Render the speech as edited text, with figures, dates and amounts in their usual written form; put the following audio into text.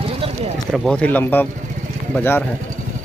इस तरह बहुत ही लंबा बाज़ार है।